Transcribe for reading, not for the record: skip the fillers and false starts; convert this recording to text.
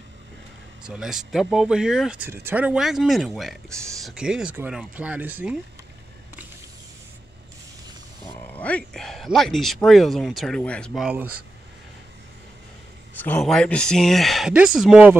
So let's step over here to the Turtle Wax Minwax. Okay, let's go ahead and apply this in. All right, I like these sprayers on Turtle Wax bottles. Let's go wipe this in. This is more of a